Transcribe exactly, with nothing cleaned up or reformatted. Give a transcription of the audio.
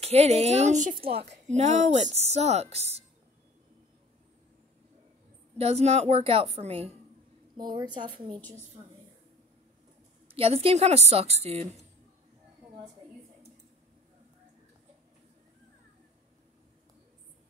Kidding. Turn on shift lock. It No, it sucks. Does not work out for me. Well, it works out for me just fine. Yeah, this game kind of sucks, dude. Well, that's what you think.